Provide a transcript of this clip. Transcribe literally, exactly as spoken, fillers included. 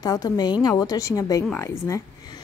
Natal também, a outra tinha bem mais, né?